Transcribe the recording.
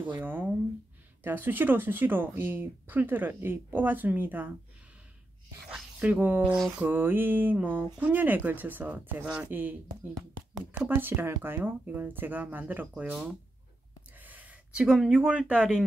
고요. 자, 수시로 수시로 이 풀들을 뽑아줍니다. 그리고 거의 뭐 9년에 걸쳐서 제가 이 터밭이라 할까요? 이걸 제가 만들었고요. 지금 6월달인.